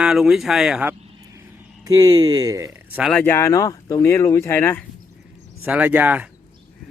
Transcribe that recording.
ลุงวิชัยอะครับ ที่ ศาลายาเนาะตรงนี้ลุงวิชัยนะ ศาลายา